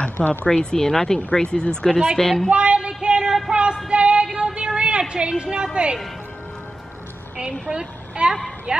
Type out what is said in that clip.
I love Gracie, and I think Gracie's as good as Finn. Quietly canter across the diagonal of the arena. Change nothing. Aim for the F. Yeah.